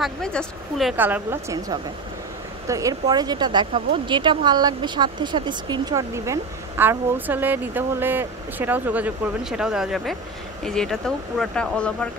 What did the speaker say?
থাকবে, জাস্ট ফুলের কালারগুলো চেঞ্জ হবে। তো এরপরে যেটা দেখাবো, যেটা ভাল লাগবে সাথে সাথে স্ক্রিনশট দিবেন, আর হোলসেলে নিতে হলে সেটাও যোগাযোগ করবেন, সেটাও দেওয়া যাবে। এই যে এটাতেও পুরোটা অল ওভার।